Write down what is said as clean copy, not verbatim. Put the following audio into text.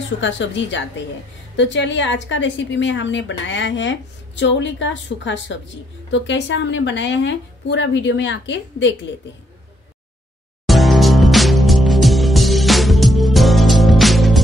सूखा सब्जी जाते हैं। तो चलिए आज का रेसिपी में हमने बनाया है चौली का सूखा सब्जी। तो कैसा हमने बनाया है पूरा वीडियो में आके देख लेते हैं।